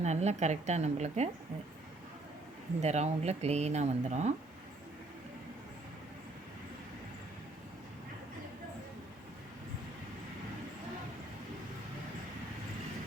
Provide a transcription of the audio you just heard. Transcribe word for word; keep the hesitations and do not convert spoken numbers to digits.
நல்லா கரெக்டாக நம்மளுக்கு இந்த ரவுண்டில் க்ளீனாக வந்துடும்.